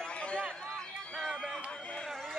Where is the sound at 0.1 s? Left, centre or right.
Left.